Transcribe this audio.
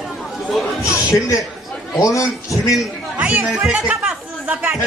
Şimdi onun kimin Hayır, isimlerini tek tek fırlatamazsınız Zafer.